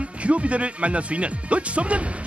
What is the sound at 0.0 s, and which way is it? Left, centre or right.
Speech, right.